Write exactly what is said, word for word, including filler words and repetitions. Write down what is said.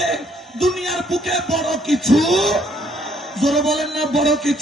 দুনিয়ার বুকে বড় কিছু, জোরে বলেন না, বড় কিছু।